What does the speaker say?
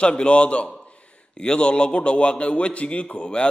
5 bilood, iyadoo lagu dhawaaqay wejigii koowaad.